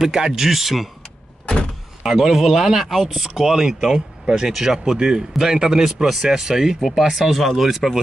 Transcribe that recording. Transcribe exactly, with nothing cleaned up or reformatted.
Complicadíssimo. Agora eu vou lá na autoescola então, pra gente já poder dar entrada nesse processo aí. Vou passar os valores pra vocês.